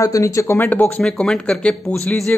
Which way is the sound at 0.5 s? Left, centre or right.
Left.